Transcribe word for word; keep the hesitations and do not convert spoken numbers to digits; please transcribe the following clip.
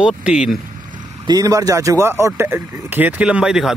तीन तीन बार जा चुका। और खेत की लंबाई दिखा।